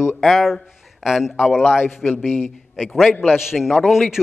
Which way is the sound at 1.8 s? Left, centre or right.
Left.